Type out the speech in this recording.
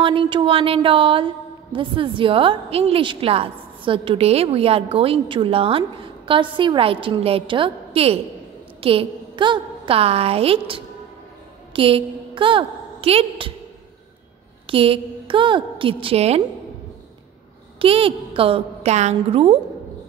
Morning to one and all. This is your English class. So today we are going to learn cursive writing letter K. K K kite, K K kit, K K kitchen, K K kangaroo.